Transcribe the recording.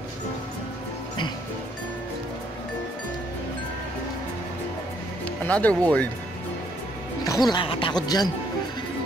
Another world. Ako, nakakatakot dyan.